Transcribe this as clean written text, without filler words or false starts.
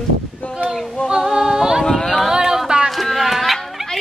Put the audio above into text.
Go on! Yun ang background.